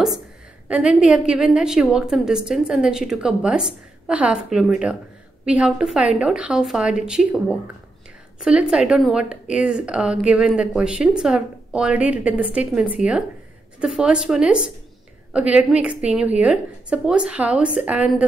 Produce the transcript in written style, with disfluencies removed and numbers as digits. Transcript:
And then they have given that she walked some distance and then she took a bus for half kilometer. We have to find out how far did she walk. So let's write down what is given in the question. So I have already written the statements here. So the first one is, okay, let me explain you here. Suppose house and the